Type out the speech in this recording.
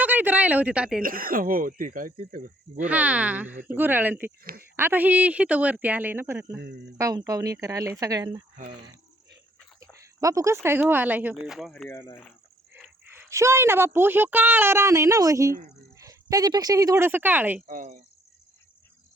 काही तर राहिला होती तात्यांची. हो, ते काय तिथं हा, गुराळण ती आता ही हिथं वरती आले ना परत ना. पाहून पाहून एकर आले सगळ्यांना. बापू, कस काय गहू आलाय ह्यो? लय भारी आलाय ना. ह्यो आहे ना बापू, ह्यो काळा रान आहे ना वही. त्याच्यापेक्षा ही थोडस काळ आहे. हा.